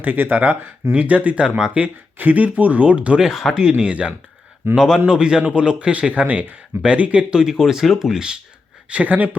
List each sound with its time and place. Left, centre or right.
0.0 s speech: right
0.9 s speech: right
1.4 s a man's voice: centre
2.1 s speech: right
3.2 s speech: centre
3.5 s a man's voice: centre
4.7 s a man's voice: centre
7.3 s speech: centre
8.9 s speech: right